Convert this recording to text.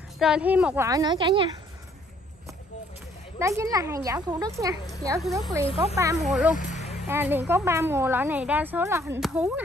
Rồi thêm một loại nữa cả nhà. Đó chính là hàng giảo Thủ Đức nha. Giảo Thủ Đức liền có 3 mùa luôn. Liền có 3 mùa, loại này đa số là hình thú nè.